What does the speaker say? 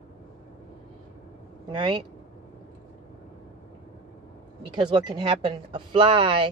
Right? Because what can happen, a fly